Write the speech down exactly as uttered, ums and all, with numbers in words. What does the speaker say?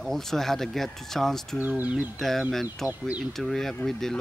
Also had a get chance to meet them and talk with, interact with the.